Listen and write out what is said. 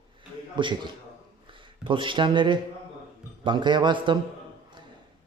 Bu şekil. POS işlemleri, bankaya bastım.